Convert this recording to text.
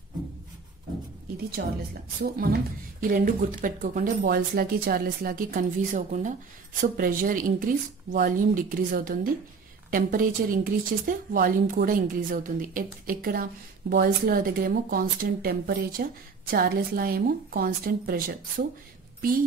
ఇది చార్లెస్ లా. సో మనం ఈ రెండు గుర్తుపెట్టుకోకుండా బాయిల్స్ లాకి చార్లెస్ లాకి కన్ఫ్యూజ్ అవ్వకుండా, so pressure increase, volume decrease అవుతుంది. టెంపరేచర్ ఇంక్రీజ్ చేస్తే వాల్యూమ్ కూడా ఇంక్రీజ్ అవుతుంది. ఎక్కడ బాయిల్స్ లా దగ్గర ఏమో constant temperature, Charles లా ఏమో constant pressure. So P.